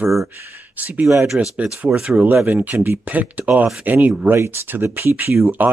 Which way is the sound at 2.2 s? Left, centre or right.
Right.